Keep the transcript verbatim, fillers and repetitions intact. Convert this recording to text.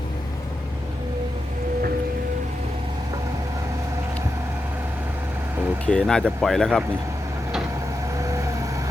โอเค น่าจะปล่อยแล้วครับนี่